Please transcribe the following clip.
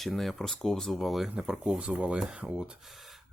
Не просковзували, не проковзували. От.